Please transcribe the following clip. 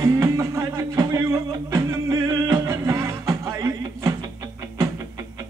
I had to call you up in the middle of the night.